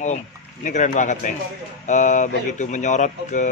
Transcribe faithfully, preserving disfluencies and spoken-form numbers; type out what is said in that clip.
Om, ini keren banget nih. Uh, begitu menyorot ke.